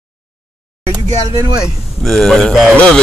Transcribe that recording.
You got it anyway. Yeah, a little bit.